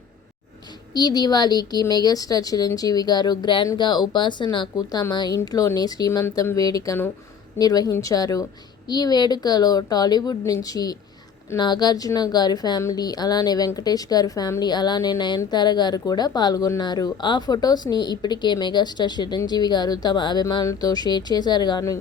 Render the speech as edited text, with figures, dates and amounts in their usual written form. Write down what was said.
ఈ దివాళీకి మెగాస్టార్ చిరంజీవి గారు గ్రాండ్గా ఉపాసనకు తమ ఇంట్లోనే శ్రీమంతం వేడుకను నిర్వహించారు. ఈ వేడుకలో టాలీవుడ్ నుంచి నాగార్జున గారి ఫ్యామిలీ, అలానే వెంకటేష్ గారి ఫ్యామిలీ, అలానే నయనతార గారు కూడా పాల్గొన్నారు. ఆ ఫొటోస్ని ఇప్పటికే మెగాస్టార్ చిరంజీవి గారు తమ అభిమానులతో షేర్ చేశారు. కానీ.